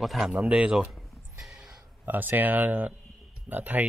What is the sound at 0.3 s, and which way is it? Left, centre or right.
Speech, right.